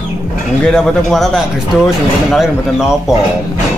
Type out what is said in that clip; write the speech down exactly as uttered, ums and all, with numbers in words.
Nggih, nek mboten kumaha kayak Kristus, mboten kalian mboten napa.